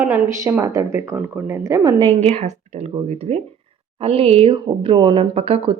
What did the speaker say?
ನಾನು ವಿಷಯ ಮಾತಾಡಬೇಕು ಅಂದ್ಕೊಂಡೆ ಅಂದರೆ, ಮೊನ್ನೆ ಹಿಂಗೆ ಹಾಸ್ಪಿಟಲ್ಗೆ ಹೋಗಿದ್ವಿ. ಅಲ್ಲಿ ಒಬ್ಬರು ನನ್ನ ಪಕ್ಕ.